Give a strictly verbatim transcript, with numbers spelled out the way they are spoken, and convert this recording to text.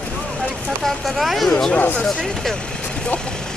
Það er ekki hægt að ræða svona, sitja.